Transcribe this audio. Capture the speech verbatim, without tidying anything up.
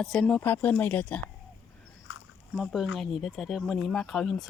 เซนโนพาเพื่อนมาอีกแล้วจ้ะ มาเบิ่งอันนี้เด้อจ้ะเด้อมื้อนี้มาเขาหิน